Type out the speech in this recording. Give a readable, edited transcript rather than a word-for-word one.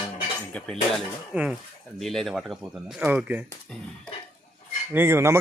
ఇంకా పెళ్లి కాలేదు, నీళ్ళు అయితే పట్టకపోతున్నా. ఓకే, నీకు నమ్మకం.